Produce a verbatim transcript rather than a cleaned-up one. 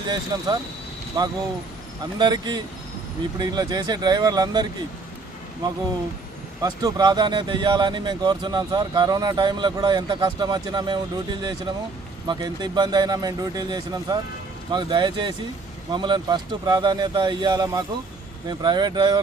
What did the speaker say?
చేసినాం సార్. మాకు అందరికీ ఇప్పుడు ఇలా చేసే డ్రైవర్లందరికీ మాకు ఫస్ట్ ప్రాధాన్యత ఇవ్వాలని మేము కోరుతున్నాం సార్. కరోనా టైంలో కూడా ఎంత కష్టం వచ్చినా మేము డ్యూటీలు చేసినాము. మాకు ఎంత ఇబ్బంది అయినా మేము డ్యూటీలు చేసినాం సార్. మాకు దయచేసి మమ్మల్ని ఫస్ట్ ప్రాధాన్యత ఇవ్వాలా మాకు. మేము ప్రైవేట్ డ్రైవర్.